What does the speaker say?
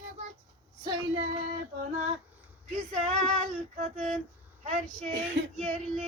Söyle bana güzel kadın, her şey yerli.